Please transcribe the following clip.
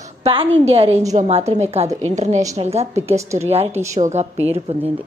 Pan India రేంజ్లో మాత్రమే కాదు, ఇంటర్నేషనల్గా బిగ్గెస్ట్ రియాలిటీ షోగా పేరు పొందింది.